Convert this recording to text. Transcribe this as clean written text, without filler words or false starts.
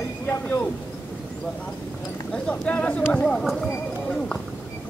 Siap, yuk. Udah langsung masuk.